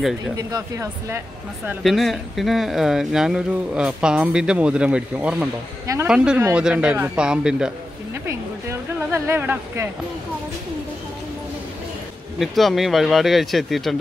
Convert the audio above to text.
കഴിക്കാം. Indian coffee ഹൗസിലെ മസാല. പിന്നെ ഞാനൊരു പാമ്പിന്റെ മോതിരം മേടിക്കും, ഓർമ്മ ഉണ്ടോ? പണ്ടൊരു മോതിരം ഉണ്ടായിരുന്നു പാമ്പിന്റെ. പിന്നെ പെൺകുട്ടികൾക്കുള്ളതല്ലേ ഇവിടെ ഒക്കെ. മിത്തു അമ്മയും വഴിപാട് കഴിച്ച് എത്തിയിട്ടുണ്ട്.